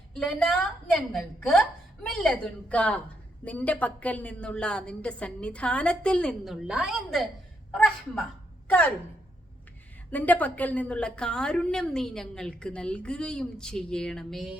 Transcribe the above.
ലന ഞങ്ങൾക്ക്, മില്ലദുൻക നിന്റെ പക്കൽ നിന്നുള്ള, നിന്റെ സന്നിധാനത്തിൽ നിന്നുള്ള എന്ത്? റഹ്മ കാരുണ്യം. നിന്റെ പക്കൽ നിന്നുള്ള കാരുണ്യം നീ ഞങ്ങൾക്ക് നൽകുകയും ചെയ്യണമേ.